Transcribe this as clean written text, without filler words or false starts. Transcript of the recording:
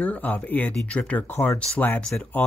Of Andy Drifter card slabs and